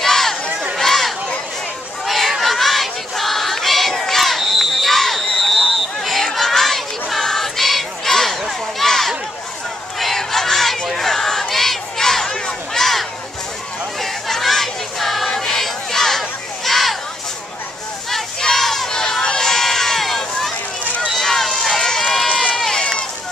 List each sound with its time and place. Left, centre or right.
0.0 s crowd: centre
0.7 s a sound: centre
2.0 s chatter: centre
2.4 s crowd: centre
4.5 s a sound: centre
9.9 s crowd: centre
14.0 s a sound: centre
18.1 s crowd: centre
21.2 s run: centre
22.3 s run: left
22.6 s run: centre